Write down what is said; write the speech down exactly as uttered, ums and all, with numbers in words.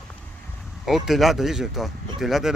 Olha o telhado aí, gente, ó. O telhado é